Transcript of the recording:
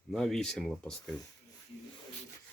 На 8 лопастей.